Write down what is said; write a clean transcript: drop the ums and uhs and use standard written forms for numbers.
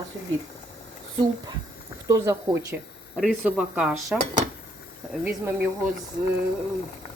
Обід. Суп, хто захоче, рисова каша. Візьмемо його з.